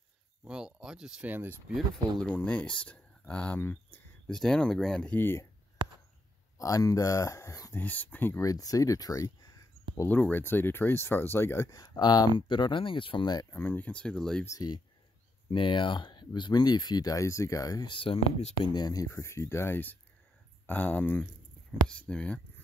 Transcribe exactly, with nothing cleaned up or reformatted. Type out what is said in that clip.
Well, I just found this beautiful little nest. Um, it was down on the ground here under this big red cedar tree, well, little red cedar tree as far as they go. Um, but I don't think it's from that. I mean, you can see the leaves here. Now, it was windy a few days ago, so maybe it's been down here for a few days. Um, just, there we are.